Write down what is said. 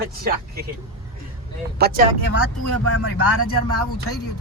50K વાત હે ભાઈ, અમારી 12,000માં આવું થઈ રહ્યું.